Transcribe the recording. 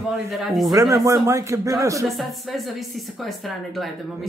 Voli da radi sa U vreme moje decom, majke bile su. Tako da sad sve zavisi sa koje strane gledamo.